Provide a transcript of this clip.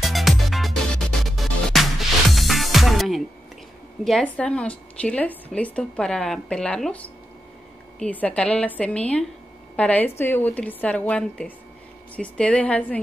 Bueno, mi gente, ya están los chiles listos para pelarlos y sacarle la semilla. Para esto yo voy a utilizar guantes. Si ustedes hacen